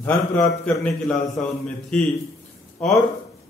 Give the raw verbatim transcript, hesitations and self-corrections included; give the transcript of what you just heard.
धन प्राप्त करने की लालसा उनमें थी और।